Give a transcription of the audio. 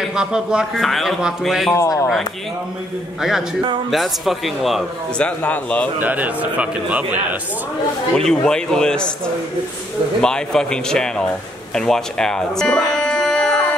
Pop-up blocker and walked away. Oh. I got you. That's fucking love. Is that not love? That is the fucking loveliest. When you whitelist my fucking channel and watch ads.